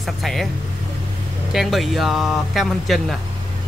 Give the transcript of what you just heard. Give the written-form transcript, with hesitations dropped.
Sạch sẽ. Trang bị cam hành trình nè.